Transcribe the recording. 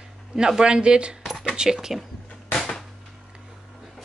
Not branded, but chicken.